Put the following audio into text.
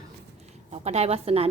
เราก็ได้วาสนา